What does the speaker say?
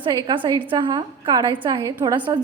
एका साईडचा हा काढायचा आहे थोडासा.